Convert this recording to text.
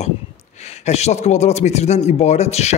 80 kvadrat metrdən ibarət.